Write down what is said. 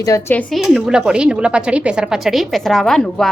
ఇది వచ్చేసి నువ్వుల పొడి, నువ్వుల పచ్చడి, పెసర పచ్చడి, పెసరావ, నువ్వ.